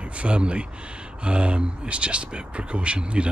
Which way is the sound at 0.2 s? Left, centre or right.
Right.